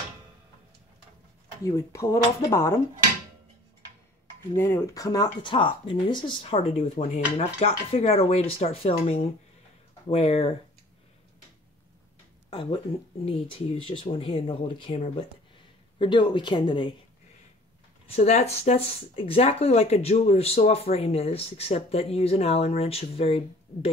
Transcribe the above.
You would pull it off the bottom, and then it would come out the top. And this is hard to do with one hand, and I've got to figure out a way to start filming where I wouldn't need to use just one hand to hold a camera, but we're doing what we can today. So that's exactly like a jeweler's saw frame is, except that you use an Allen wrench, a very